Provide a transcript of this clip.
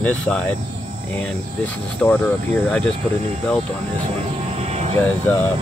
This side, and this is the starter up here. I just put a new belt on this one because